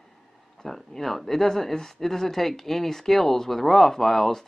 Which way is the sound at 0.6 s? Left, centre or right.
Centre.